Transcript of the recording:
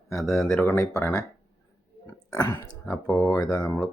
അത് എന്തെങ്കിലുമൊക്കെ ഉണ്ടെങ്കിൽ പറയണേ. അപ്പോൾ ഇതാ നമ്മൾ.